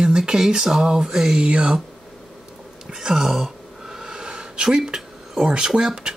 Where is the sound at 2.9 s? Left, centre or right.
Centre.